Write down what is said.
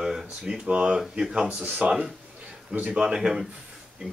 Das Lied war Here Comes the Sun. Nur sie war nachher mit ihm.